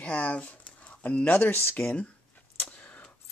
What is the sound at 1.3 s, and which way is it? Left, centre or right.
Speech, left.